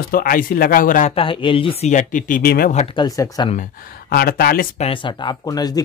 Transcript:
दोस्तों आईसी लगा हुआ रहता है LG CRT TV में वर्टिकल सेक्शन में 4865। आपको नज़दीक।